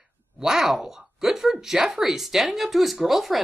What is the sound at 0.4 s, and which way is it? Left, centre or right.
Speech, centre.